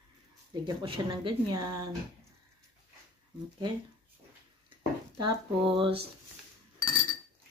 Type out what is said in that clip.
Lagyan ko siya ng ganyan. Okay. Tapos,